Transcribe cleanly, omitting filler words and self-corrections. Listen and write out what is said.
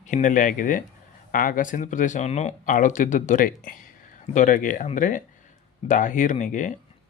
ಹಿನ್ನೆಲೆಯಾಗಿದೆ. ಆಗ ಸಿಂಧ್ ಪ್ರದೇಶವನ್ನು ಆಳುತ್ತಿದ್ದ ದೊರೆಗೆ, ಅಂದರೆ ದಾಹಿರ್ನಿಗೆ.